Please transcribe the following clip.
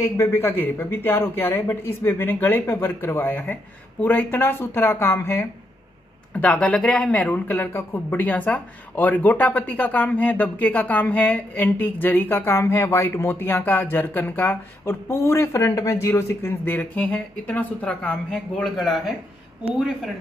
एक बेबे का घेरे पे भी तैयार होके आ रहा है, बट इस बेबे ने गले पे वर्क करवाया है पूरा, इतना सुथरा काम है। धागा लग रहा है मैरून कलर का खूब बढ़िया सा, और गोटापत्ती का काम है, दबके का काम है, एंटीक जरी का काम है, व्हाइट मोतियां का, जरकन का, और पूरे फ्रंट में जीरो सीक्वेंस दे रखे हैं। इतना सुथरा काम है, गोल गला है, पूरे फ्रंट।